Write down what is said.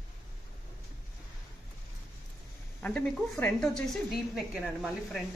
అంటే మీకు ఫ్రంట్ వచ్చేసి డీప్ నెక్కేనండి, మళ్ళీ ఫ్రంట్.